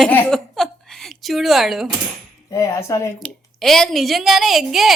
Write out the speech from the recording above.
చూడు వాడు. ఏ అసలు. ఏ, అది నిజంగానే ఎగ్గే.